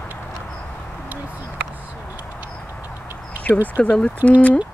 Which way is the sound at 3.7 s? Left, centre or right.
Centre.